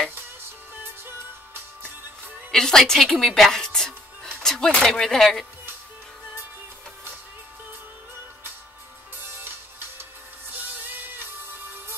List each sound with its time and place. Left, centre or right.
2.5 s speech: centre
9.2 s music: right